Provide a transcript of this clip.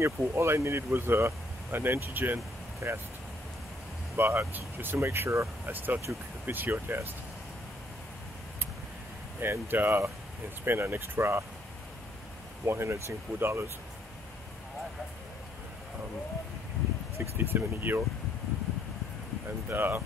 Singapore, all I needed was an antigen test, but just to make sure, I still took a PCR test and spent an extra 100 Singapore dollars, 60, 70 euro, and.